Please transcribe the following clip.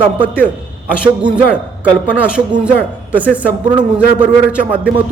दाम्पत्य अशोक गुंजाळ, कल्पना अशोक गुंजाळ तसेच संपूर्ण गुंजाळ परिवाराच्या माध्यमातून.